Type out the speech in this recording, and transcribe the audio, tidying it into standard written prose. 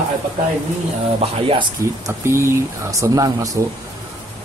I pakai ni bahaya sikit, tapi senang masuk.